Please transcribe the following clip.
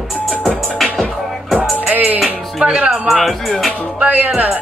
Hey, fuck it up, Mom. Fuck it up.